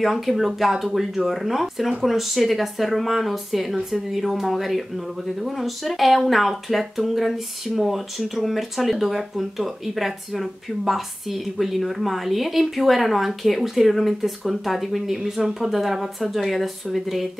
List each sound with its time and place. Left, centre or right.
0.0 s speech: centre